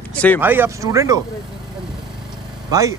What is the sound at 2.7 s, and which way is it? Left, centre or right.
Speech, centre.